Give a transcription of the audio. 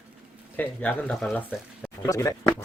오케이, 약은 다 발랐어요.